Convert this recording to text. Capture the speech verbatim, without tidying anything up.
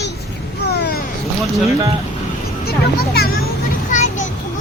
সুমন ছেলেটা। কেমন করে খায় দেখবো।